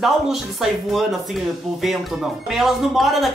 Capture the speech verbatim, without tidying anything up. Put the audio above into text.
Dá o luxo de sair voando assim pro vento, não. Elas não moram.